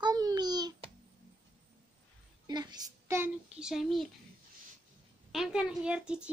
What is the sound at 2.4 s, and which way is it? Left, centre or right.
Child singing, centre.